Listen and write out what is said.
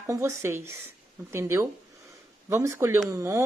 Com vocês, entendeu? Vamos escolher um nome.